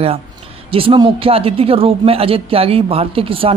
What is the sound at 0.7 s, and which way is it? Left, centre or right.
Speech, right.